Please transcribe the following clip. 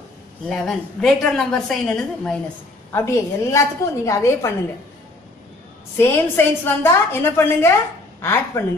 11. Greater number sign என்னது? Minus. அப்படியே எல்லாத்துக்கும் நீங்க அதே பண்ணுங்க. சேம் சைன்ஸ் வந்தா என்ன பண்ணுங்க? ஆட் பண்ணுங்க.